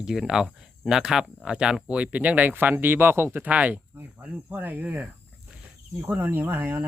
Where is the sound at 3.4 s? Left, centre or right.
Right.